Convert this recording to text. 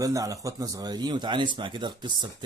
بالنا على اخواتنا الصغيرين، وتعالى نسمع كده القصة.